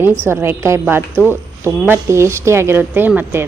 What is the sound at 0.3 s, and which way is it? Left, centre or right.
A woman's voice, right.